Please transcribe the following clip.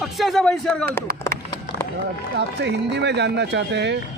पक्षाचा बहिष्कार घालतो. आपसे हिंदी में जानना चाहते हैं.